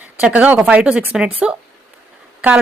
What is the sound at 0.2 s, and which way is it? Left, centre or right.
A woman's voice, right.